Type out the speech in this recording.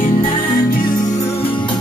I do.